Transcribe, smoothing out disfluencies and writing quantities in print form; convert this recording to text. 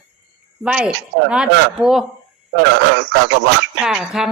ไว้เนาะจ้ะปู่ เออ เออ กากบาท ค่ะ ข้าง